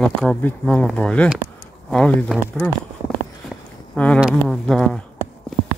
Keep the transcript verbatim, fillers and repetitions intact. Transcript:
Kao bit malo bolje, ali dobro. Naravno da.